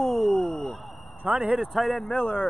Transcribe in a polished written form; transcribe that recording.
Trying to hit his tight end Miller.